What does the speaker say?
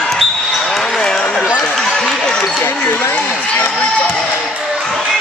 Oh, man. Watch these people that's in your lane every time.